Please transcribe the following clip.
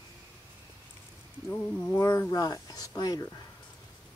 No more spider.